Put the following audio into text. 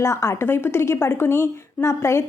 అలా అటువైపు తిరిగి పడుకుని నా ప్రయత్నం.